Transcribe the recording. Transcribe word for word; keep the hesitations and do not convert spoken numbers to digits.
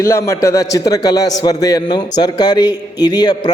ಜಿಲ್ಲಾ ಮಟ್ಟದ ಚಿತ್ರಕಲಾ ಸ್ಪರ್ಧೆಯನ್ನು ಸರ್ಕಾರಿ ಹಿರಿಯ.